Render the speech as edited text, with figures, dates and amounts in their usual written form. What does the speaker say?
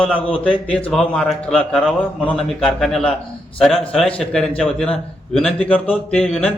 लागू होते तेच भाव महाराष्ट्राला करावं म्हणून आम्ही कारखान्याला सगळ्या सगळ्या शेतकऱ्यांच्या वतीनं विनंती करतो. ते विनंती.